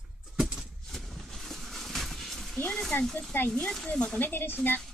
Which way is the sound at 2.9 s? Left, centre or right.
Left.